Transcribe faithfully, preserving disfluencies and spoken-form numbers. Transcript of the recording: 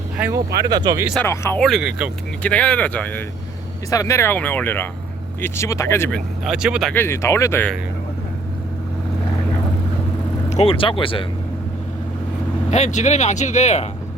아이고, 빠르다 좀. 이 사람 한 올리니까 기다려라 좀. 이 사람 내려가고 올리라. 이 지부 다 깨지면, 아, 지부 다 깨지면 다 올렸다. 고기를 잡고 있어요. 형님, 지드래미 안 치도 돼요.